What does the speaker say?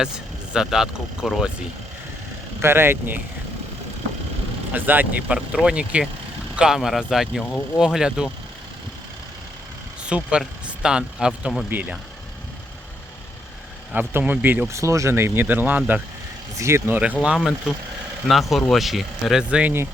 Без задатку корозії. Передні, задні парктроніки, камера заднього огляду. Супер стан автомобіля. Автомобіль обслужений в Нідерландах згідно регламенту на хорошій резині.